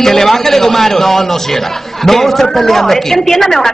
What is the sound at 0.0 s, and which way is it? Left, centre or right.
A woman's voice, centre.